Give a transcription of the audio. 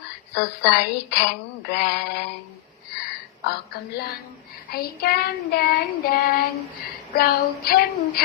สดใสแข็งแรง ออกกำลังให้แก้มแดงแดง เราเข้มแข็ง